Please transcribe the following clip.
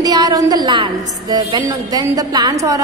They are on the lands, when the plants are